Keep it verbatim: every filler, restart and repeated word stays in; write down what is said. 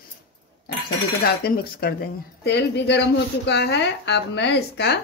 अब सभी को डाल के मिक्स कर देंगे। तेल भी गर्म हो चुका है। अब मैं इसका।